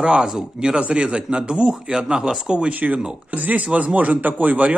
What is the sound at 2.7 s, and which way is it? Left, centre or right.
Speech, right.